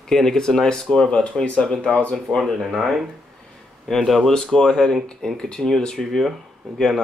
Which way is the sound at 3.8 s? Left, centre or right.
Centre.